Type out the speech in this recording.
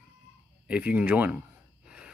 If you can join them.